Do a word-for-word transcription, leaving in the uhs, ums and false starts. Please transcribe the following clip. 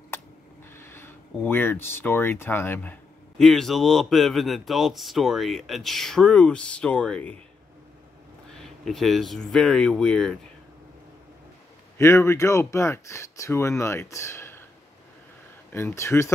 Weird story time. Here's a little bit of an adult story, a true story. It is very weird. Here we go back to a night in two thousand.